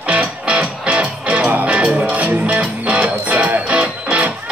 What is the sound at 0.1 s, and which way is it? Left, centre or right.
Music, centre.